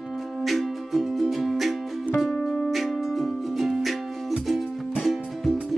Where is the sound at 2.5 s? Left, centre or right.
Centre.